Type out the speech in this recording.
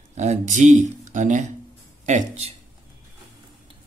જી અને એચ.